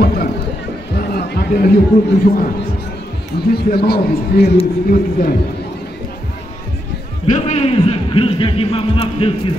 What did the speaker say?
Lá na Beira Rio Clube do João. No dia 19, se Deus quiser. Beleza, grande Edmar, se Deus quiser.